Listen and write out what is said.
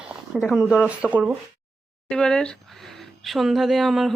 এটা এখন উদরস্থ করবো। এবারের সন্ধ্যা দেওয়া আমার।